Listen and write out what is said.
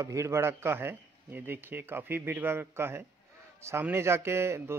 भीड़ भड़क्का है, ये देखिए काफ़ी भीड़ भड़क्का है। सामने जाके।